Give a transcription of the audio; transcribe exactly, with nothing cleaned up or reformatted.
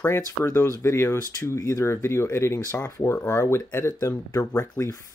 Transfer those videos to either a video editing software or I would edit them directly.